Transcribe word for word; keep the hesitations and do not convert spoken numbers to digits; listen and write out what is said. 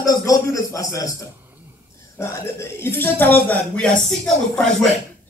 Does God do this, Pastor Esther? Now, Ephesians tell us that we are seated with Christ where?